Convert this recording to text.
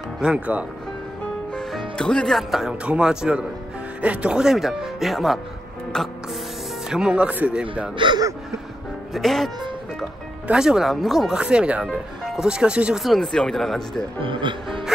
なんかどこで出会ったんよ、友達のとかで、え、どこでみたいな、え、まあ専門学生でみたいな。で、え、なんか大丈夫な、向こうも学生みたいなんで、今年から就職するんですよみたいな感じで。